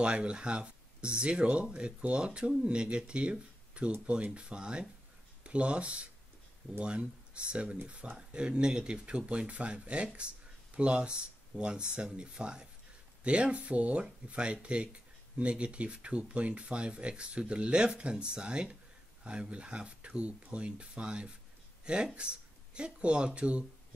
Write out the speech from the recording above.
I will have 0 equal to negative 2.5 plus 175, negative 2.5x plus 175. Therefore, if I take negative 2.5x to the left hand side, I will have 2.5x equal to